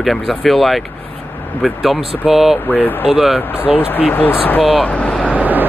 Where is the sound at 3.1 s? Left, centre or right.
Centre.